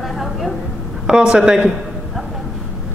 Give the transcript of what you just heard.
Can I help you? I'm all set, thank you. Okay.